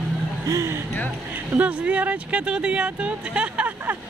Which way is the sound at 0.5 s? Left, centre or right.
Right.